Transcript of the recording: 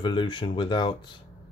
Evolution without.